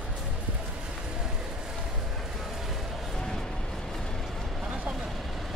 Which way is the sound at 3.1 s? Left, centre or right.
Centre.